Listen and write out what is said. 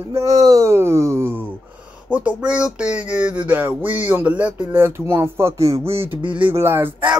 No. What the real thing is, is that we on the lefty left who want fucking weed to be legalized.